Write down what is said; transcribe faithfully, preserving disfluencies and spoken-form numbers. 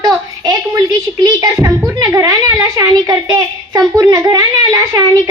एक मुलगी शिकली तर संपूर्ण घराण्याला शहाणी करते, संपूर्ण घराण्याला शहाणी.